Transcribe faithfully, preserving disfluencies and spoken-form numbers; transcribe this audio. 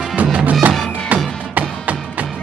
(no speech)